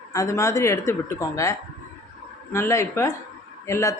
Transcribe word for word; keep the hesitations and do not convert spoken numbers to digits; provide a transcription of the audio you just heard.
அது மாதிரி எடுத்து விட்டுக்கோங்க. நல்லா இப்போ எல்லாத்தையும்.